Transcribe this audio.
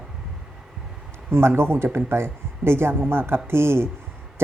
มันก็คงจะเป็นไปได้ยากมากๆครับที่